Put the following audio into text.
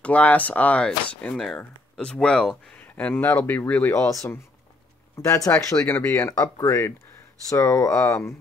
glass eyes in there as well, and that'll be really awesome. That's actually going to be an upgrade. So